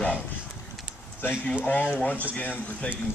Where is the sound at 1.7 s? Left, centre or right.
Left.